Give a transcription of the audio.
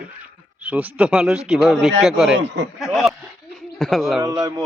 সুস্থ মানুষ কিভাবে ভিক্ষা করে। আল্লাহ।